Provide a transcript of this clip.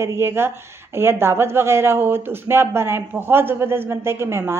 करिएगा, या दावत वगैरह हो तो उसमें आप बनाएं, बहुत ज़बरदस्त बनता है कि मेहमान।